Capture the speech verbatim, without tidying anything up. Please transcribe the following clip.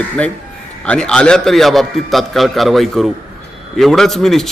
नाहीत आणि आल्या तर या बाबतीत तात्काळ कारवाई करू, एवढंच मी निश्चित.